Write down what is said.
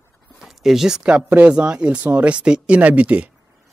Et jusqu'à présent, ils sont restés inhabités.